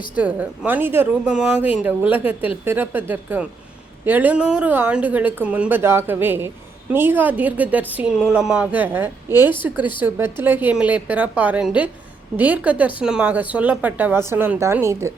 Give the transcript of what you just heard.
கிறிஸ்து மனித ரூபமாக இந்த உலகத்தில் பிறப்பதற்கும் 700 ஆண்டுகளுக்கு முன்பதாகவே மீகா தீர்க்கதரிசியின் மூலமாக இயேசு கிறிஸ்து பெத்லகேமிலே பிறப்பார் என்று தீர்க்க தரிசனமாக சொல்லப்பட்ட வசனம்தான் இது.